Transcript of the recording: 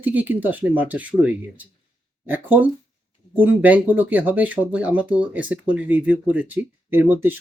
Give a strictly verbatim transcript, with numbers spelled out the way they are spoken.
থেকেই কিন্তু আসলে মার্জার শুরু হয়ে গিয়েছে। এখন কোন ব্যাংকগুলোকে হবে সর্ব আমরা তো asset quality review করেছি, এর মধ্যে।